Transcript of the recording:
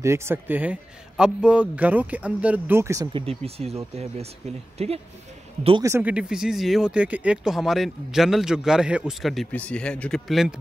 देख सकते हैं। अब घरों के अंदर दो किस्म के DPCs होते हैं बेसिकली, ठीक है। दो किस्म के DPCs ये होते हैं कि एक तो हमारे जनरल जो घर है उसका DPC है जो कि प्लिंथ।